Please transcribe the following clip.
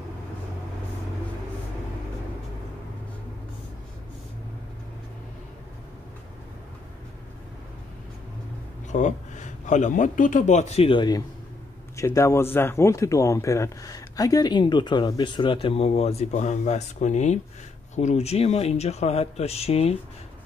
خب حالا ما دو تا باتری داریم که 12 ولت 2 آمپرن. اگر این دوتا را به صورت موازی با هم وصل کنیم، خروجی ما اینجا خواهد داشت.